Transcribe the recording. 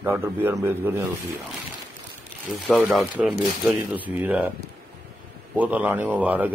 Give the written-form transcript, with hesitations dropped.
ڈاکٹر بی آر امبیدکر دیاں تصویراں۔ جس تک ڈاکٹر امبیدکر دی تصویر ہے، اوہ تاں لانی مبارک۔